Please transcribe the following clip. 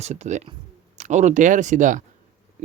ಅವರು ತಯಾರಿಸಿದ.